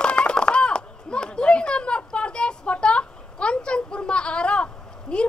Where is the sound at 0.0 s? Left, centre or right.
Left.